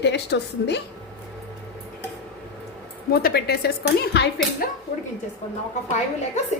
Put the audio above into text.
Taste వస్తుంది. మూత పెట్టేసేసుకొని high ఫ్లేమ్లో ఉడికించేసుకుందాం. ఒక 5 లేక 6.